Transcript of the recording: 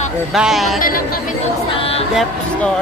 We're back. Punta lang kami dun sa Dep Store.